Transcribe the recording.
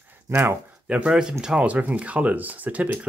Now, there are various different tiles, different colours. So typically,